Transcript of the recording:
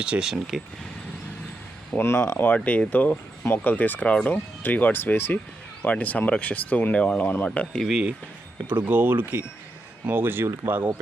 స్టేషన్కి ఉన్న వాటితో మొక్కలు తీసుకురావడం, ట్రీ గార్డ్స్ వేసి వాటిని సంరక్షిస్తూ ఉండేవాళ్ళం అనమాట. ఇవి ఇప్పుడు గోవులకి, మూగజీవులకి బాగా.